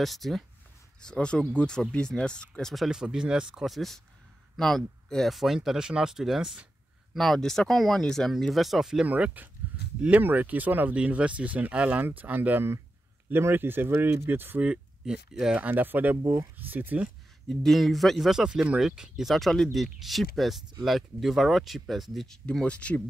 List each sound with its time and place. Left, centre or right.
0.0 s speech: centre
1.0 s speech: centre
2.9 s speech: centre
3.6 s speech: centre
7.2 s speech: centre
9.0 s speech: right
14.6 s speech: centre
15.5 s speech: right
17.5 s speech: centre
22.5 s speech: centre